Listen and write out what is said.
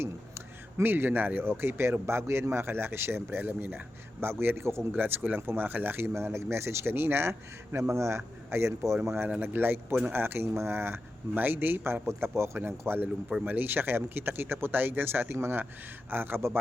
Milyonaryo. Okay, pero bago yan mga kalaki, syempre, alam niyo na. Bago yan, i-congrats ko lang po mga kalaki yung mga nag-message kanina na mga, ayan po, mga na nag-like po ng aking mga My Day para punta po ako ng Kuala Lumpur, Malaysia. Kaya magkita-kita po tayo dyan sa ating mga kababayan.